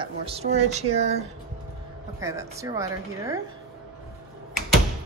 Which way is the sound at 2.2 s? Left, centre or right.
Centre.